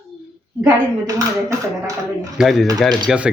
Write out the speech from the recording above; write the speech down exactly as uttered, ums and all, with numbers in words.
গাড়ির মধ্যে মনে যাইতেছে টাকা লইয়া। গাড়ি গাড়ি গেছে।